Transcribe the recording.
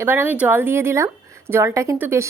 এবার আমি জল দিয়ে দিলাম। জলটা কিন্তু বেশি।